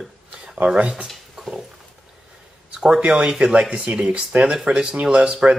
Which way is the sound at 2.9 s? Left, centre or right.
Centre.